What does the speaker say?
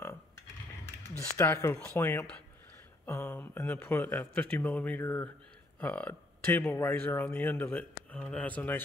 Destaco clamp, and then put a 50 millimeter table riser on the end of it. That has a nice